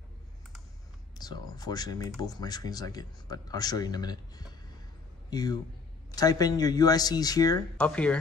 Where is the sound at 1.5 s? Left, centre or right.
Centre.